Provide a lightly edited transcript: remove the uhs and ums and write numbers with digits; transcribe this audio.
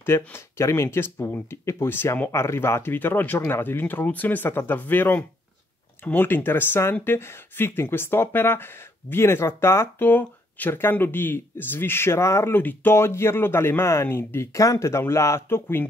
Chiarimenti e spunti, e poi siamo arrivati. Vi terrò aggiornati, l'introduzione è stata davvero molto interessante. Fichte in quest'opera viene trattato cercando di sviscerarlo, di toglierlo dalle mani di Kant da un lato, quindi